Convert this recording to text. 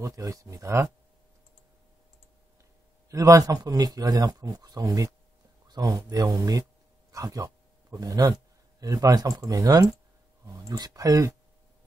되어 있습니다. 일반 상품 및 기간제 상품 구성 내용 및 가격 보면은 일반 상품에는 68.